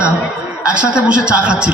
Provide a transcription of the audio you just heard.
একসাথে বসে চা খাচ্ছি।